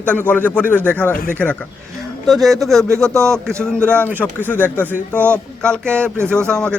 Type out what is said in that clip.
আমি কলেজের পরিবেশ দেখে রাখা। তো যেহেতু বিগত কিছুদিন ধরে আমি সব কিছু দেখতেছি, তো কালকে প্রিন্সিপাল স্যার আমাকে।